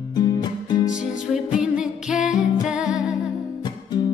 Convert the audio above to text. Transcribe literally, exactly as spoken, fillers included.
Since we've been together.